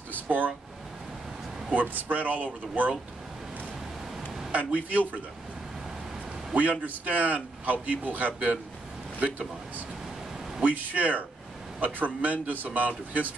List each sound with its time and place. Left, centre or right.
0.1 s a sound: right
1.7 s a man's voice: right
4.5 s a man's voice: right
6.5 s a man's voice: right
10.6 s a man's voice: right